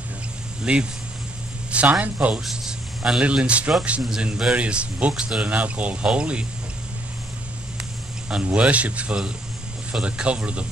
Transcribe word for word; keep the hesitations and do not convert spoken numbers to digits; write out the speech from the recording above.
Leave signposts and little instructions in various books that are now called holy and worshipped for, for the cover of the